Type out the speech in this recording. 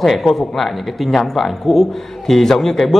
Thể khôi phục lại những cái tin nhắn và ảnh cũ. Thì giống như cái bước.